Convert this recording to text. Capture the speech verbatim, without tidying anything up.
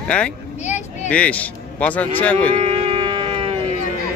Hang? besh. Bozor nechaga qo'ydi?